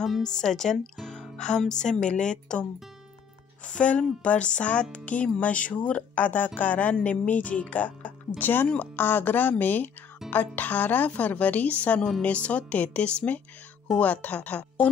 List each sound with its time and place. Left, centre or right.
0.2 s speech: centre
1.0 s music: centre
1.7 s a woman's voice: centre; by 14.9 s left